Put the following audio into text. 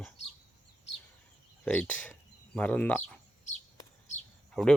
Right, மரம்தான் அப்படியே.